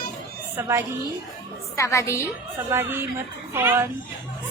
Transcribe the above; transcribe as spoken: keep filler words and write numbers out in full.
ສະບາຍດີ ສະບາຍດີ ສະບາຍດີໝົດທຸກຄົນ.